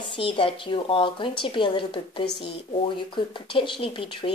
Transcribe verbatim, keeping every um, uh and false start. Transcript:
See that you are going to be a little bit busy, or you could potentially be dreaming.